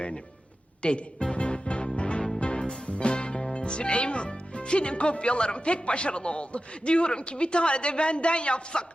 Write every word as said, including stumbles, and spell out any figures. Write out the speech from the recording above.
Benim. Dedi. Süleyman, senin kopyaların pek başarılı oldu. Diyorum ki bir tane de benden yapsak.